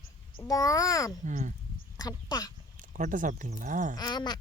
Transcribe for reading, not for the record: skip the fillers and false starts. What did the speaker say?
கொட்டை. கொட்டை சாப்பிட்டீங்களா? ஆமாம்.